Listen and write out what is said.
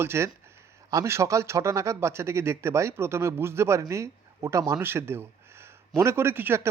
বলছেন, আমি সকাল 6টা নাগাদ বাচ্চাটিকে দেখতে পাই। প্রথমে বুঝতে পারিনি ওটা মানুষের দেহ, মনে করে কিছু একটা।